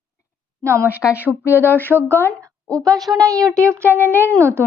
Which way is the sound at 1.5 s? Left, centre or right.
Left.